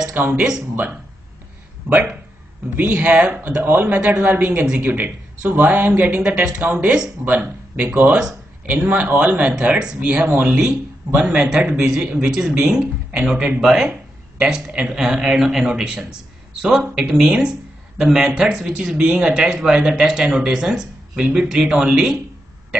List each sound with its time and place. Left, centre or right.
0.2 s speech: right
2.7 s speech: right
9.5 s speech: centre
10.5 s speech: centre